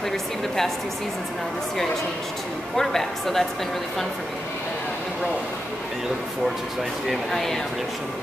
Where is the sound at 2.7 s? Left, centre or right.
Centre.